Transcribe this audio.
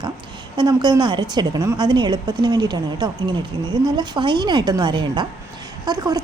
നമുക്കതൊന്ന് അരച്ചെടുക്കണം. അതിന് എളുപ്പത്തിന് വേണ്ടിയിട്ടാണ് കേട്ടോ ഇങ്ങനെ ഇരിക്കുന്നത്. ഇത് നല്ല ഫൈനായിട്ടൊന്നും അരയണ്ട, അത് കുറച്ച്.